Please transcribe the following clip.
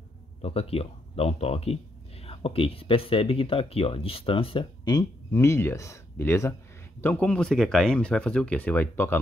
Toca aqui, ó, dá um toque. Ok, você percebe que tá aqui, ó, distância em milhas, beleza? Então, como você quer km, você vai fazer o quê? Você vai tocar.